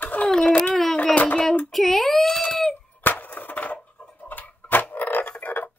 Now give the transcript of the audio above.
Oh, I'm not gonna go trip.